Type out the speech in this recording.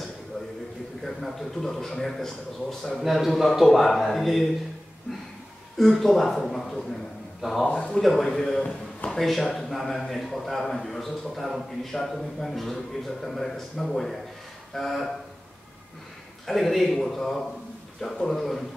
A jövőképüket, mert ők tudatosan érkeztek az országba. Nem tudnak tovább menni. Így, ők tovább fognak tudni menni. Aha. Tehát úgy, ahogy te is át tudnál menni egy határon, egy őrzött határon, én is át tudnék menni, és azok képzett emberek ezt megoldják. Elég régóta, gyakorlatilag